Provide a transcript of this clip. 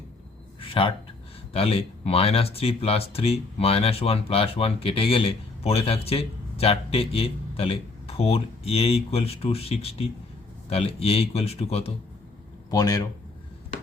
60। তাহলে -3 plus 3 -1 plus 1 কেটে গেলে পড়ে থাকছে চারটে এ। তাহলে 4 a equals to 60। তাহলে এ ইকুয়ালস টু কত? 15।